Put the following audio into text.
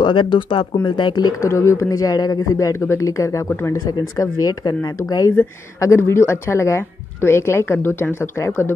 तो अगर दोस्तों आपको मिलता है क्लिक तो जो भी ऊपर नीचे ऐड आएगा किसी भी ऐड के ऊपर क्लिक करके आपको 20 सेकंड्स का वेट करना है। तो गाइज अगर वीडियो अच्छा लगा है तो एक लाइक कर दो, चैनल सब्सक्राइब कर दो।